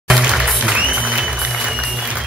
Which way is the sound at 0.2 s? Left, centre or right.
Right.